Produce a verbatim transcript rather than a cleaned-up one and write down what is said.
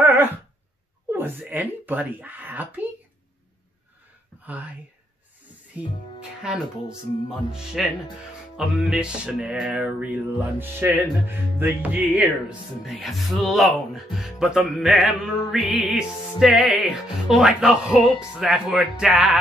Was anybody happy? I see cannibals munchin', a missionary luncheon. The years may have flown, but the memories stay like the hopes that were dashed.